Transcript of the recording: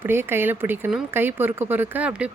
அப்படியே கையில் பிடிக்கணும். கை பொறுக்க பொறுக்க அப்படியே.